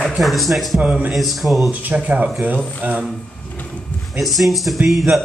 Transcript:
Okay, this next poem is called Checkout Girl. It seems to be that